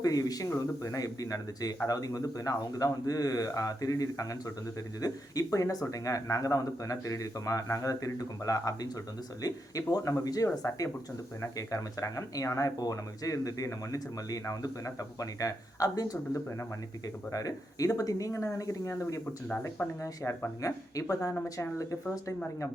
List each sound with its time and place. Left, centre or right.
0.0 s speech: left
17.3 s speech: left